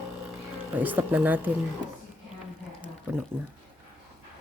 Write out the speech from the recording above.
So, stop na natin. Puno na.